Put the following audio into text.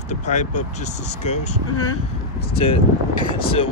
The pipe up just a skosh. So.